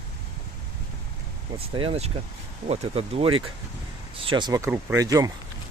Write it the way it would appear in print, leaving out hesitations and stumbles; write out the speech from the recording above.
Вот стояночка. Вот этот дворик. Сейчас вокруг пройдем.